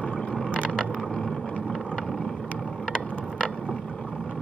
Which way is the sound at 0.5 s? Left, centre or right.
Left.